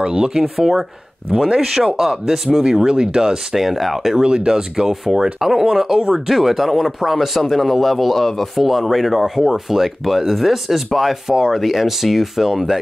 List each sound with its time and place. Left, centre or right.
0.0 s speech: centre
0.4 s speech: centre
3.5 s speech: centre
4.2 s speech: right